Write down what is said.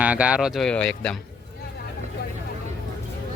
આ ગારો જોઈ લો એકદમ.